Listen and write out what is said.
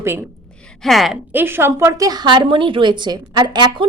হ্যাঁ, এই সম্পর্কে হারমোনি রয়েছে। আর এখন।